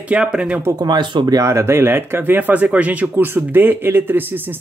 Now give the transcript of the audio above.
Quer aprender um pouco mais sobre a área da elétrica? Venha fazer com a gente o curso de Eletricista.